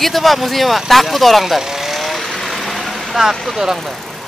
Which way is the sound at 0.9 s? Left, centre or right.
Centre.